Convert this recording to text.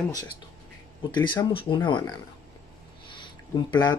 Hacemos esto. Utilizamos una banana, un plato.